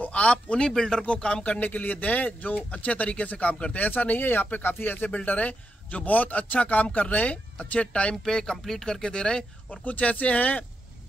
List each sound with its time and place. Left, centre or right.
0.0 s speech: left
0.7 s speech: centre
1.0 s speech: left
1.6 s a man's voice: left
5.1 s a man's voice: left
8.2 s speech: centre
9.8 s a man's voice: left